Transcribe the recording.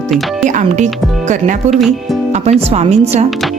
ही आमटी करण्यापूर्वी आपण स्वामींचा.